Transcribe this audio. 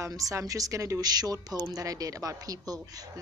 So I'm just gonna do a short poem that I did about people.